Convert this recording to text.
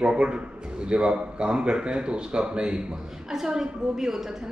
Proper जब आप काम करते हैं तो उसका अपना ही एक मज़ा है। अच्छा, और एक वो भी होता था।